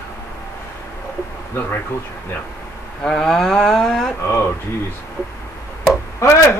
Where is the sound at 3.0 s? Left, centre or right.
Centre.